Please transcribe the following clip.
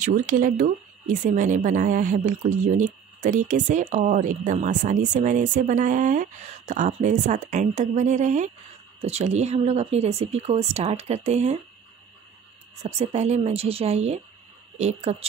चूर के लड्डू। इसे मैंने बनाया है बिल्कुल यूनिक तरीके से और एकदम आसानी से मैंने इसे बनाया है। तो आप मेरे साथ एंड तक बने रहें। तो चलिए हम लोग अपनी रेसिपी को स्टार्ट करते हैं। सबसे पहले मुझे चाहिए 1 कप।